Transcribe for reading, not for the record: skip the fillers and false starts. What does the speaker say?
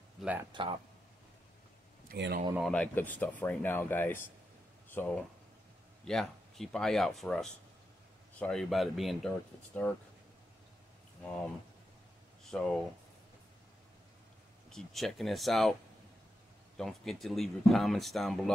laptop, you know, and all that good stuff right now, guys. So, yeah, keep eye out for us. Sorry about it being dark. It's dark. So keep checking this out. Don't forget to leave your comments down below.